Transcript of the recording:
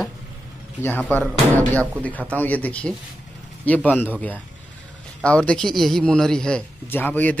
यहाँ पर मैं अभी आपको दिखाता हूँ, ये देखिए ये बंद हो गया। और देखिए यही मुनरी है जहाँ पर ये।